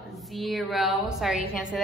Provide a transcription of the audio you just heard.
Zero. Sorry, you can't say that.